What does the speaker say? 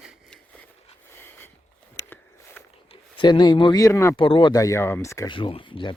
Це неймовірна порода, я вам скажу, для